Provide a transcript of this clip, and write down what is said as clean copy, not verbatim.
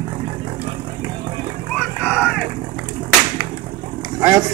Ayo.